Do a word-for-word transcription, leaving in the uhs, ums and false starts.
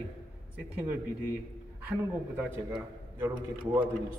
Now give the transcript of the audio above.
세팅을 미리 하는 것보다 제가 여러분께 도와드릴